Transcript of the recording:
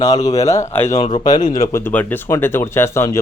4,500 రూపాయలు. ఇందులో కొద్దిపాటి డిస్కౌంట్ అయితే కూడా చేస్తామని.